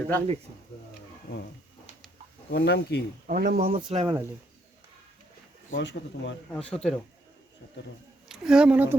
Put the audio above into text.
লিখছি। তোমার নাম কি? আমার নাম মোহাম্মদ সুলাইমান আলী। বয়স কত তোমার? আমার 17। 17। হ্যাঁ, মানে।